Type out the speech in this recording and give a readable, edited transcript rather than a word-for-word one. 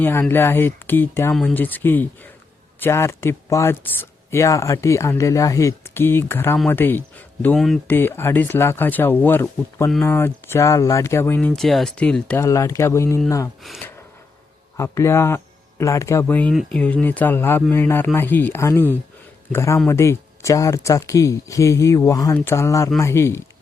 आणल्या आहेत की त्या म्हणजेच की 4 ते 5 या अटी आणलेल्या आहेत की घरामध्ये 2 ते 2.5 लाखाच्या वर उत्पन्न ज्या लाडक्या बहिणींचे असतील, त्या लाडक्या बहिणींना आपल्या लाडक्या बहीण योजनेचा लाभ मिळणार नाही आणि घरामध्ये चार चाकी हेही वाहन चालणार नाही.